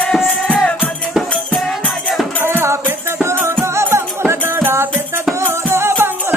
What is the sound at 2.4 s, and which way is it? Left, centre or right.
Music, right.